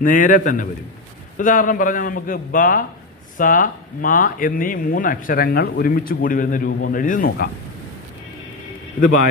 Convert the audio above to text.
നേരെ തന്നെ വരും. ഉദാഹരണം പറഞ്ഞാൽ നമുക്ക് ബ, സ, മ എന്നീ മൂന്ന് അക്ഷരങ്ങൾ ഒരുമിച്ച് കൂടി വരുന്ന രൂപം ഒന്ന് എഴുതി നോക്കാം. ഇത് ബ.